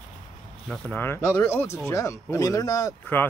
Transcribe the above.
Nothing on it? No, there. Oh, it's a gem. I mean, they're not. Cross.